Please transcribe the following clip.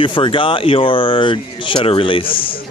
You forgot your shutter release.